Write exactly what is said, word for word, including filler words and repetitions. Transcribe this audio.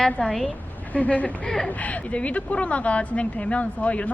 저희. 이제 with 코로나가 진행되면서 이런.